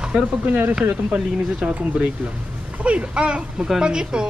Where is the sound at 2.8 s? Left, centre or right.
Right.